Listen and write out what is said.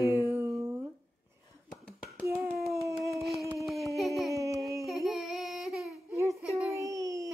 Yay! You're 3.